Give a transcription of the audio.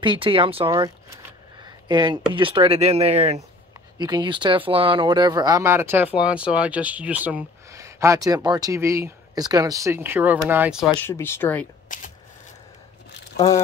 PT, I'm sorry. And you just thread it in there, and you can use Teflon or whatever. I'm out of Teflon, so I just use some high temp RTV. It's going to sit and cure overnight, so I should be straight.